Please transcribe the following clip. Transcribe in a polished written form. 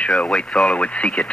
Awaits all who would seek it.